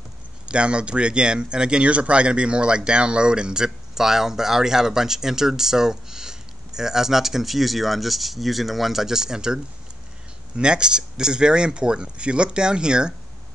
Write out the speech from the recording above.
Download 3 again. And again, yours are probably going to be more like download and zip file, but I already have a bunch entered, so as not to confuse you, I'm just using the ones I just entered. Next, this is very important. If you look down here,